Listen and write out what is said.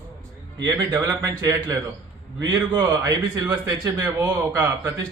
ఏమీ డెవలప్మెంట్ చేయట్లేదు. మీరు ఐబీ సిలబస్ తెచ్చి మేము ఒక ప్రతిష్ట.